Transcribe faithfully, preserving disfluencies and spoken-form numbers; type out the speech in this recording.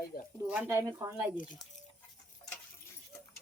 દોવાના ટાઈમે ખોણ લાવી દેજો.